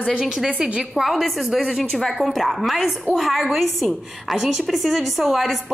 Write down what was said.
A gente decidir qual desses dois a gente vai comprar. Mas o hardware sim, a gente precisa de celulares.